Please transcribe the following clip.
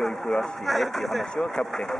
育らしいねっていう話をキャプテンが。